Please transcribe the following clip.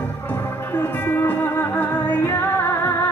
That's why.